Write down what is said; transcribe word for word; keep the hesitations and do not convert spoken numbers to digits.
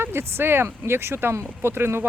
Це якщо там потренувати.